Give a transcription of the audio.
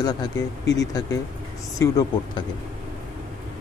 থাকে, পিলি থাকে, সিউডোপোড থাকে।